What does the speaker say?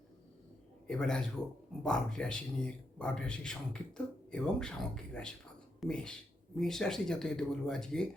এবারে আসবো 12টি রাশি নিয়ে, 12টি রাশির সংক্ষিপ্ত এবং সামগ্রিক রাশিফল। মেষ রাশি জাতকদের বলবো আজকে।